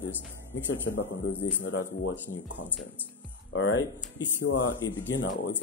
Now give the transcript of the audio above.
Make sure to check back on those days in order to watch new content. Alright, if you are a beginner or if